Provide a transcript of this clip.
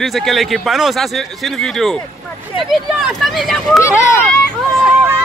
C'est quelle équipe? Ah non, ça c'est une vidéo. C'est vidéo, ça.